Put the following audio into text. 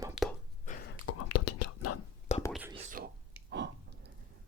고맙다. 고맙다 진짜. 난 다 볼 수 있어. 어?